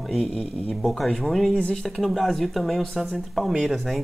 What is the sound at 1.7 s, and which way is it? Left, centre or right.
Speech, centre.